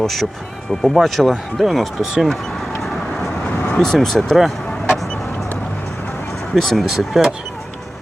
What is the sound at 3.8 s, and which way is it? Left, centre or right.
Speech, centre.